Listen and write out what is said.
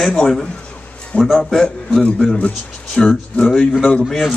And women. We're not that little bit of a church, even though the men's